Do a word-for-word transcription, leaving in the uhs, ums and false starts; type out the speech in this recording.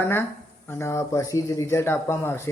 અને પછી જ રિઝલ્ટ આપવામાં આવશે.